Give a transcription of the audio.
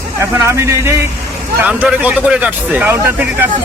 এখন আমি নেই। কাউন্টারে কত করে কাটছে? কাউন্টার থেকে কাটছে।